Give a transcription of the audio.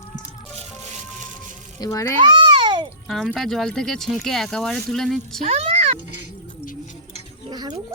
এবারে আমটা জল থেকে ছেঁকে একেবারে তুলে নিচ্ছি।